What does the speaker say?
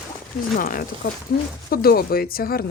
Не знаю, така, ну, подобається, гарна.